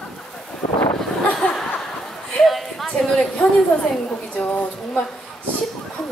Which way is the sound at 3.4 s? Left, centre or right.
Centre.